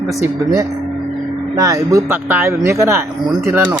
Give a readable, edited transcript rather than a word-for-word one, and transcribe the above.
ก็10แบบนี้ ได้มือปักตายแบบนี้ก็ได้ หมุนทีละหน่อย